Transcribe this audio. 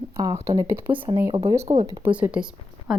А хто не підписаний, обов'язково підписуйтесь.